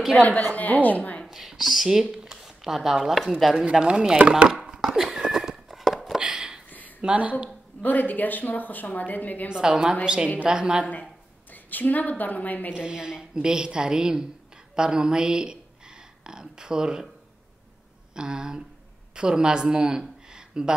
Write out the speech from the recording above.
Кирам гум шид ба давлатим даруни дамоно меаймам. Мана. Бори дигар шуморо хушомадед мегӯем. Саломат бошед, раҳмат. Чӣ гуна буд барномаи Медониёне? Беҳтарин барномаи пурмазмун.